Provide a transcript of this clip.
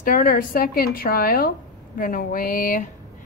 Start our second trial. We're going to weigh